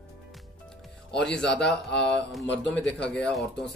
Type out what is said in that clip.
और ये ज़्यादा मर्दों में देखा गया औरतों से।